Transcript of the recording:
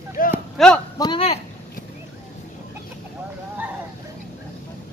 Yuk, Bang Enge.